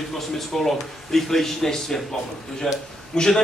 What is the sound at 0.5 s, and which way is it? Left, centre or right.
A man's voice, centre.